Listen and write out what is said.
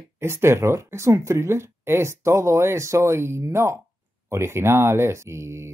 ¿Es terror? ¿Es un thriller? Es todo eso y no. Original es y...